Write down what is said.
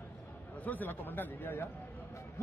Nazozela commandant Leli aya.